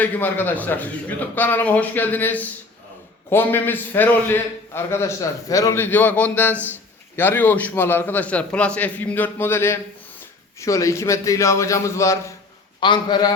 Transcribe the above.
Aleyküm arkadaşlar. YouTube kanalıma hoş geldiniz. Kombimiz Ferroli arkadaşlar. Ferroli Diva Condens yarı yoğuşmalı arkadaşlar. Plus F24 modeli. Şöyle 2 metre ilave bacamız var. Ankara.